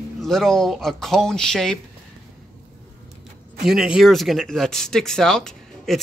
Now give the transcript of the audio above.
Little a cone shape unit here is that sticks out.